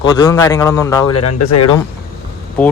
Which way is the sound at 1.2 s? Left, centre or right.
Left.